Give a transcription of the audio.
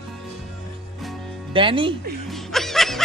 Danny.